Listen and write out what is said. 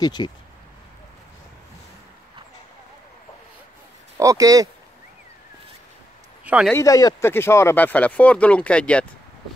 Kicsit. Oké. Sanya, ide jöttök, és arra befele fordulunk egyet.